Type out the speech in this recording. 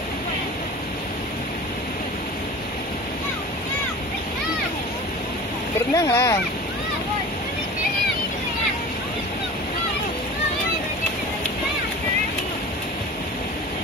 Berenanglah.